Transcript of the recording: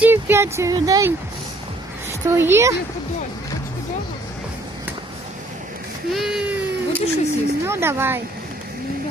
Ці п'ять людей, що є. Є хот-доги. Хочеш хот-дога? Будеш щось їсти? Ну, давай.